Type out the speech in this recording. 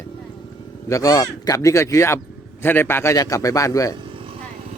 แล้วก็กลับนี่ก็คือเอาถ้าได้ปลาก็จะกลับไปบ้านด้วย ใช่